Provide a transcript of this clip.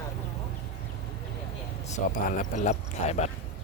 สอบผ่านแล้วไปรับถ่ายบัตร